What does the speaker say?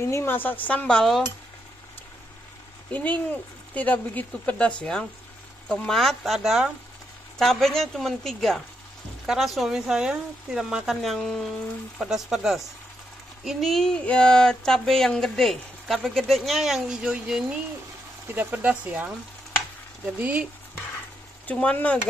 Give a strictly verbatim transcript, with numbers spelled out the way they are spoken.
Ini masak sambal. Ini tidak begitu pedas ya. Tomat ada, cabenya cuma tiga. Karena suami saya tidak makan yang pedas-pedas. Ini ya, cabai yang gede. Cabai gedenya yang hijau-hijau ini tidak pedas ya. Jadi cuman.